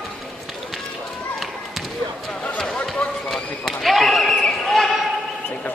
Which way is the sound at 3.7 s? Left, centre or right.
Centre.